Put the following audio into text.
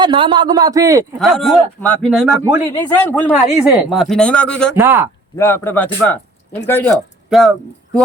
ના માગું માફી. હારું, માફી નહીં માગવી? ભૂલ એની છે ને ભૂલ મારી છે. માફી નહીં માગવી કે? ના. લે, આપણે ભાથીભા એમ કહી દો કે તું.